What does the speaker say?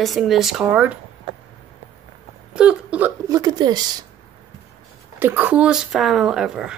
Missing this card. Look at this. The coolest fan mail ever.